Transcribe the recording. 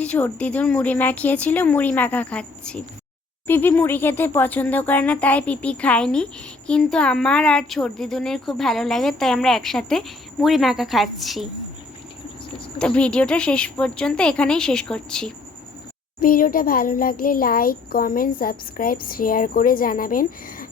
ছোট দিদুন মুড়ি মাখিয়েছিল, মুড়ি মাখা খাচ্ছি। পিপি মুড়ি খেতে পছন্দ করে না, তাই পিপি খায়নি, কিন্তু আমার আর ছোট দিদুনের খুব ভালো লাগে, তাই আমরা একসাথে মুড়ি মাখা খাচ্ছি। তো ভিডিওটা শেষ পর্যন্ত এখানেই শেষ করছি। ভিডিওটা ভালো লাগলে like, comment, subscribe, share করে জানাবেন।